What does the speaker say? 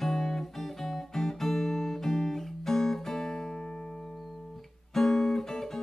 (no speech)